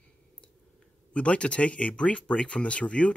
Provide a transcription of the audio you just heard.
We'd like to take a brief break from this review